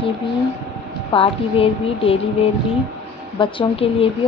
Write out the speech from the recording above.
की भी, party wear भी, डेली वेयर भी, बच्चों के लिए भी।